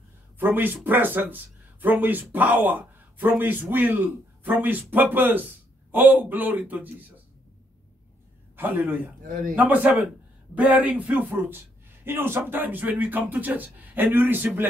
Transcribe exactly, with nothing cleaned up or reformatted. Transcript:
From His presence, from His power, from His will, from His purpose. Oh, glory to Jesus. Hallelujah. Number seven, bearing few fruits. You know, sometimes when we come to church and we receive blessing,